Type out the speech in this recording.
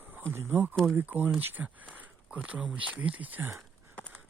Одинокого віконечка, в котрому світиться.